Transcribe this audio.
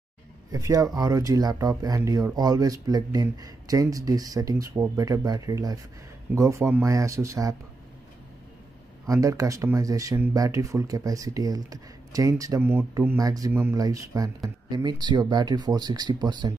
If you have ROG laptop and you're always plugged in, change these settings for better battery life. Go for MyASUS app. Under customization, battery full capacity health, change the mode to maximum lifespan. Limits your battery for 60%.